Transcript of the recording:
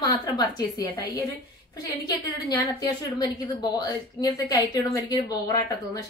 മാത്രം പർച്ചേസ് ചെയ്യട്ടെ ഈ ഒരു. പക്ഷെ എനിക്കൊക്കെ ഇട്ടിട്ട് ഞാൻ അത്യാവശ്യം ഇടുമ്പോൾ എനിക്കിത് ഇങ്ങനത്തെ ഐറ്റം ഇടുമ്പോൾ എനിക്കൊരു ബോറായിട്ടാ തോന്നുന്നു.